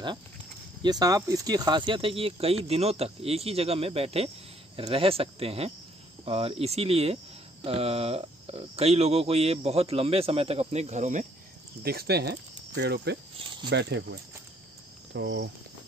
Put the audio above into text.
ये सांप, इसकी खासियत है कि ये कई दिनों तक एक ही जगह में बैठे रह सकते हैं और इसीलिए कई लोगों को ये बहुत लंबे समय तक अपने घरों में दिखते हैं पेड़ों पे बैठे हुए। तो।